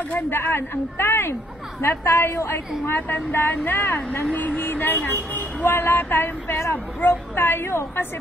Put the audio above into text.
Paghandaan ang time na tayo ay tumatanda na, nanghihina na, wala tayong pera, broke tayo kasi.